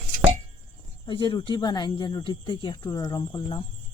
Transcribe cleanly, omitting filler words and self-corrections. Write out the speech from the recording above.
ওই যে রুটি বানাইন, যে রুটির থেকে একটু নরম করলাম।